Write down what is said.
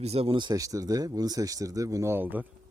Bize bunu seçtirdi, bunu seçtirdi, bunu aldık.